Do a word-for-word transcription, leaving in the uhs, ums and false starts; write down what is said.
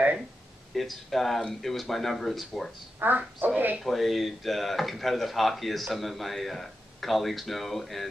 It's um, it was my number in sports. Ah, So I okay. played uh, competitive hockey, as some of my uh, colleagues know, and.